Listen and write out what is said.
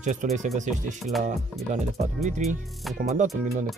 Acest ulei se găsește și la bidoane de 4 litri. Am comandat un bidon de